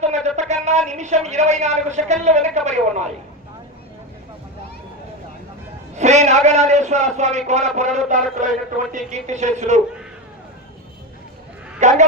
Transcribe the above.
జత కన్నా నిమిషం 24 సెకండ్లు వెనుకబడి ఉన్నాయి. శ్రీ నాగనాథేశ్వర స్వామి కోన పునరుద్ధారకులైనటువంటి కీర్తిశేషులు గంగ.